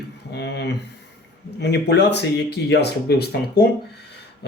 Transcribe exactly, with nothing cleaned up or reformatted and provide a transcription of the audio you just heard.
Е, маніпуляції, які я зробив станком.